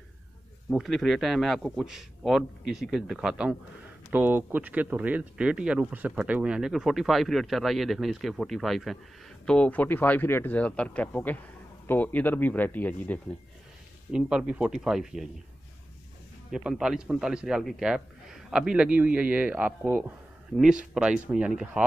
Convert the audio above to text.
मुख्तलिफ रेट हैं, मैं आपको कुछ और किसी के दिखाता हूँ। तो कुछ के तो रेट ही यार ऊपर से फटे हुए हैं, लेकिन 45 रेट चल रहा है। ये देख लें, इसके 45 हैं, तो 45 ही रेट ज़्यादातर कैपों के। तो इधर भी वैरायटी है जी, देख लें, इन पर भी 45 ही है जी। ये 45-45 रियाल की कैप अभी लगी हुई है, ये आपको निस्फ प्राइस में यानी कि हाफ।